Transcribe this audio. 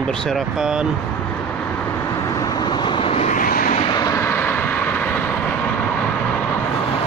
Berserakan.